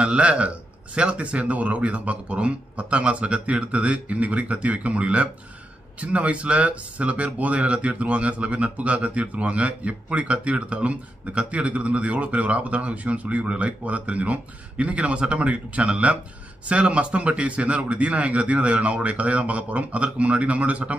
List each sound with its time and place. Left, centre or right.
0.0 s speech: right